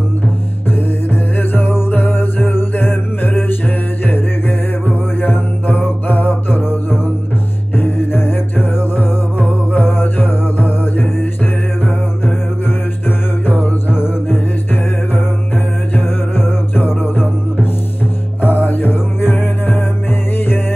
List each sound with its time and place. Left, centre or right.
1.5 s music: left
13.5 s music: left
15.9 s music: left